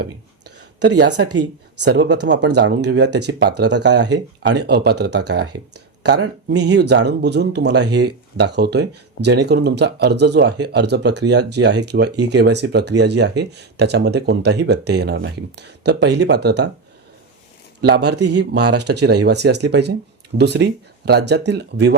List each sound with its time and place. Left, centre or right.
0.0 s a sound: right
1.3 s speech: right
1.8 s speech: right
17.7 s speech: right